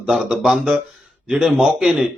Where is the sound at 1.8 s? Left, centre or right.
Right.